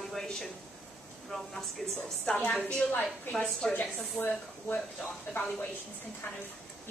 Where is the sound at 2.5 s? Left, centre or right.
Centre.